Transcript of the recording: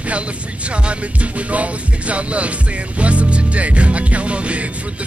Hella free time and doing all the things I love. Saying what's up today, I count on big for the